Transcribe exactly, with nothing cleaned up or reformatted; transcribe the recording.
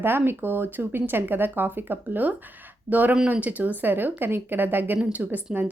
మీకు చూపించాను కదా కాఫీ కప్పులు, దూరం నుంచి చూశారు కానీ ఇక్కడ దగ్గర నుంచి చూపిస్తున్నాను.